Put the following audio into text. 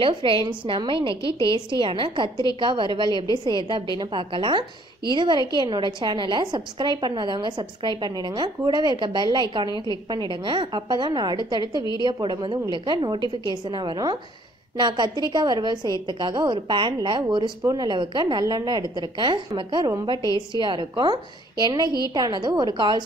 Hello friends, நம்ம இன்னைக்கு டேஸ்டியான கத்திரிக்காய் வறுவல் எப்படி செய்யுது அப்படின்னு பார்க்கலாம். இது வரைக்கும் என்னோட சேனலை சப்ஸ்கிரைப் பண்ணாதவங்க சப்ஸ்கிரைப் பண்ணிடுங்க. கூடவே இருக்க பெல் ஐக்கானையும் கிளிக் பண்ணிடுங்க. அப்போ தான் நான் அடுத்தடுத்து வீடியோ போடும்போது உங்களுக்கு நோட்டிஃபிகேஷனாக வரும். நான் கத்திரிக்காய் வறுவல் செய்யறதுக்காக ஒரு பேனில் ஒரு ஸ்பூன் அளவுக்கு நல்லெண்ணெய் எடுத்திருக்கேன். நமக்கு ரொம்ப டேஸ்டியாக இருக்கும். எண்ணெய் ஹீட் ஆனதும் ஒரு கால்